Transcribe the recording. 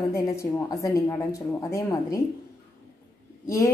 வந்து என்ன செய்வோம்? அசெண்டிங் ஆர்டர்னு சொல்லுவோம். அதே மாதிரி ஏ.